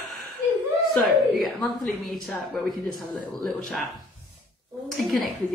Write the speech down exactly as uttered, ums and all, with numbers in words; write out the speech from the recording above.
So you get a monthly meetup where we can just have a little little chat and connect with you.